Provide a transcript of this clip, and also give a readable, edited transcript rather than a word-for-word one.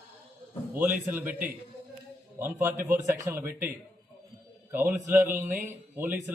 పోలీసులను పెట్టి 144 సెక్షన్లు పెట్టి కౌన్సిలర్లని పోలీసులు.